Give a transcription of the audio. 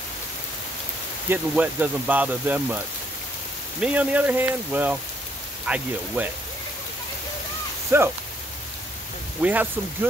Getting wet doesn't bother them much. Me, on the other hand, well, I get wet. So, we have some good